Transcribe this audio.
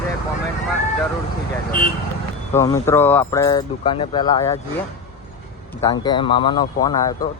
કોમેન્ટમાં જરૂરથી કહેજો. તો મિત્રો, આપણે દુકાને પહેલાં આવ્યા છીએ, કારણ કે મામાનો ફોન આવ્યો હતો.